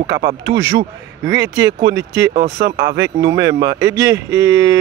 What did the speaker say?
Kapab toujou rete konekte ansanm avèk nou menm. Ebyen.